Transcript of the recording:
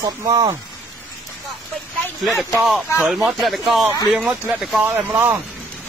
សុតមកធ្លាក់តកព្រិលមកធ្លាក់តកភ្លៀងមកធ្លាក់តកតែម្ដង។